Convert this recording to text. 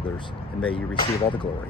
Others, and may you receive all the glory.